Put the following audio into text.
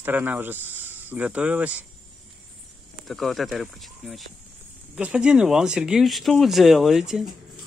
Сторона уже сготовилась. Только вот эта рыбка что-то не очень. Господин Иван Сергеевич, что вы делаете?